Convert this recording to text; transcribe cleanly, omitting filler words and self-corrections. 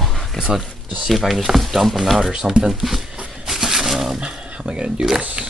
I guess I'll just see if I can just dump them out or something. How am I gonna do this?